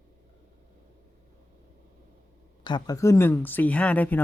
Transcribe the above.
ครับก็คือ145ได้พี่น้อง